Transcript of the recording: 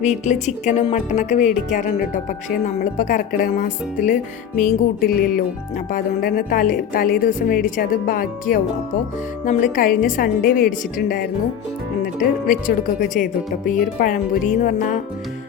വീട്ടിൽ ചിക്കനും മട്ടണൊക്കെ മേടിക്കാറുണ്ട് കേട്ടോ. പക്ഷേ നമ്മളിപ്പോൾ കർക്കിടക മാസത്തിൽ മീൻ കൂട്ടില്ലല്ലോ. അപ്പോൾ അതുകൊണ്ട് തന്നെ തലേ ദിവസം മേടിച്ചാൽ അത് ബാക്കിയാവും. അപ്പോൾ നമ്മൾ കഴിഞ്ഞ സൺഡേ മേടിച്ചിട്ടുണ്ടായിരുന്നു. എന്നിട്ട് വെച്ചുകൊടുക്കുകയൊക്കെ ചെയ്തു കേട്ടോ. അപ്പോൾ ഈ ഒരു പഴംപൊരി എന്ന് പറഞ്ഞാൽ